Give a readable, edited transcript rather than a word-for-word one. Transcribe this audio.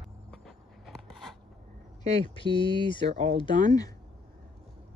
Okay, peas are all done.